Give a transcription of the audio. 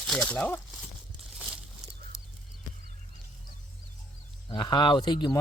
એકલા હો. હાવ થઈ ગયું.